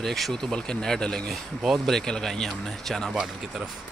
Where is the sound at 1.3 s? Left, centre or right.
Centre.